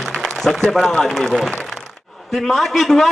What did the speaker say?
सबसे बड़ा आदमी वो है कि माँ की दुआ।